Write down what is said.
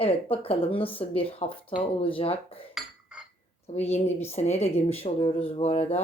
Evet, bakalım nasıl bir hafta olacak. Tabii yeni bir seneye de girmiş oluyoruz bu arada.